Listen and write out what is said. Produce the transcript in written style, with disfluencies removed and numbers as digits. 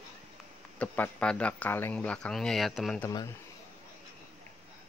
Tepat pada kaleng belakangnya ya teman-teman.